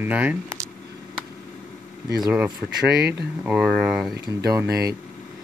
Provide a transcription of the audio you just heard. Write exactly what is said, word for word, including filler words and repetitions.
Nine. These are up for trade, or uh, you can donate.